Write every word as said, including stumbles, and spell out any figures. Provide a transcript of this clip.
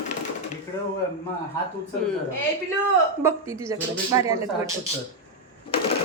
इकडं व- म- हात उचल जरा. ए पिलू. बघती तुझ्याकडे भारी आल्यात बट. हात उचल.